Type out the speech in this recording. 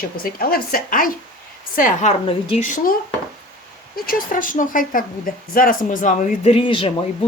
Посидь. Але все, ай, все гарно відійшло. Нічого страшного, хай так буде. Зараз ми з вами відріжемо і будемо.